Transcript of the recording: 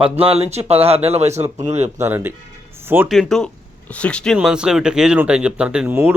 14 నుంచి 16 నెలల వయసు గల పుంజులు చెప్తున్నారండి. 14 to 16 మంత్స్గా వీటి ఏజ్లు ఉంటాయని చెప్తున్నారు. అంటే 3.